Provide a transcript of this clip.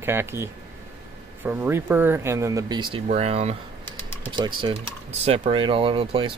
Khaki from Reaper, and then the Beastie Brown, which likes to separate all over the place.